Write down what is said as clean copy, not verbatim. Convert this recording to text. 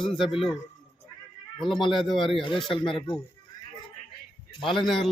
శాసనసభ్యులు బొల్లమల్లాది వారి ఆదేశాల మేరకు బాలనగర్లో.